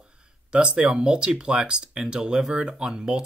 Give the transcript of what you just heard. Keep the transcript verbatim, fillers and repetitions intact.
Thus, they are multiplexed and delivered on multiple.